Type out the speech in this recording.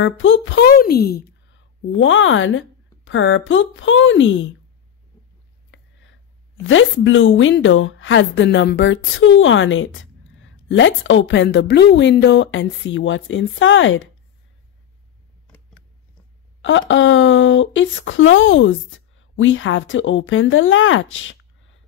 Purple pony. One purple pony. This blue window has the number 2 on it. Let's open the blue window and see what's inside. Uh-oh, it's closed. We have to open the latch.